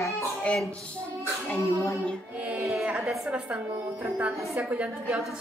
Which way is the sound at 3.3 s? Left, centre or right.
Centre.